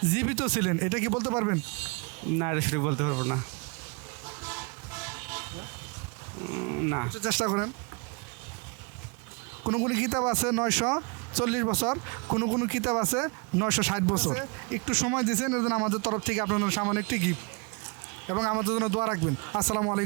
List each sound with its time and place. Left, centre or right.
0.0 s speech: centre
4.3 s vehicle: centre
6.4 s speech: right
7.1 s speech: centre
9.6 s speech: centre